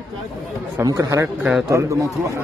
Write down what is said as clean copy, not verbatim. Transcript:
فممكن حضرتك تقول أرض مطروح.